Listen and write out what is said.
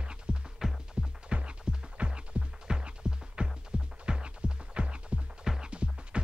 (no speech)